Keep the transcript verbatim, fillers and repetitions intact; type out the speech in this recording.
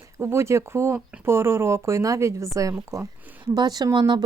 у будь-яку пору року і навіть взимку. Бачимо на